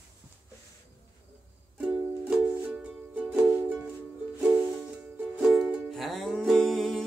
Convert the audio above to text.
Hang me.